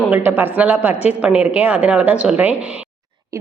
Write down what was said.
உங்கள்கிட்ட பர்சனலாக பர்ச்சேஸ் பண்ணியிருக்கேன், அதனால தான் சொல்கிறேன்.